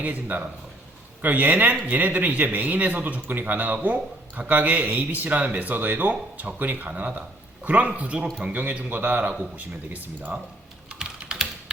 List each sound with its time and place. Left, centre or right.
0.0 s a man's voice: right
10.9 s typing: centre